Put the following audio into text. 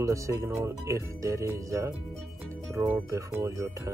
The signal if there is a road before your turn.